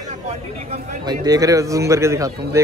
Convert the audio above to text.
भाई देख रहे हो, जूम करके दिखाता हूँ, देख।